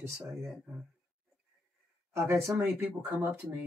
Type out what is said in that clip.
To say that I've had so many people come up to me.